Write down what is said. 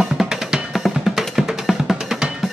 (no speech)